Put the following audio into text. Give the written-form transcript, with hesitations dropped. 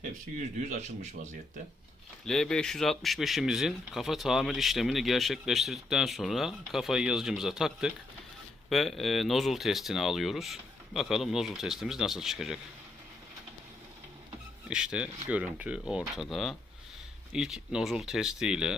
Hepsi %100 açılmış vaziyette. L565'imizin kafa tamir işlemini gerçekleştirdikten sonra kafayı yazıcımıza taktık ve nozul testini alıyoruz. Bakalım nozul testimiz nasıl çıkacak. İşte görüntü ortada. İlk nozul testiyle.